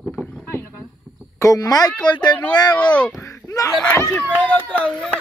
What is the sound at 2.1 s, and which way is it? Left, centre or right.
Speech, left.